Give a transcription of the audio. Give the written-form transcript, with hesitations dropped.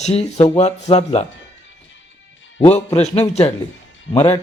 संवाद साधला व प्रश्न विचारले. मराठी.